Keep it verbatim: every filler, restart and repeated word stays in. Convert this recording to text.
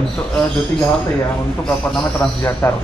Untuk uh, dua tiga halte ya, untuk apa namanya Transjakarta.